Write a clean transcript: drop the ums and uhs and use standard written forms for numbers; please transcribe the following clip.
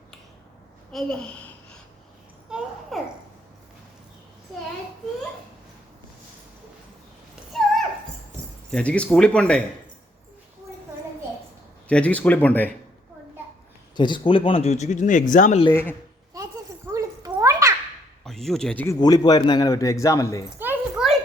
ചേച്ചിക്ക് സ്കൂളിൽ പോണ്ടേ? ചേച്ചിക്ക് സ്കൂളിൽ പോണ്ടേ? ചേച്ചി സ്കൂളിൽ പോകണം. ചേച്ചിക്ക് ഇന്ന് എക്സാം അല്ലേ? ചേച്ചി സ്കൂളിൽ പോണ്ട. അയ്യോ, ചേച്ചിക്ക് സ്കൂളിൽ പോയായിരുന്നു എങ്ങനെ പറ്റും? എക്സാം അല്ലേ? ചേച്ചി സ്കൂളിൽ.